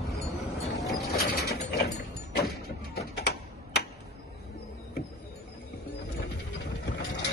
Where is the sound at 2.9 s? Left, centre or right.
Left.